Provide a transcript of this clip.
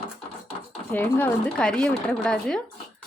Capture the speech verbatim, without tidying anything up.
தேங்காய் வந்து கறியை விட்டுறக்கூடாது.